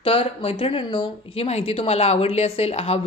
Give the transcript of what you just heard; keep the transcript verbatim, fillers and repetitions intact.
तर मैत्रिणींनो, ही माहिती तुम्हाला आवडली असेल, हा.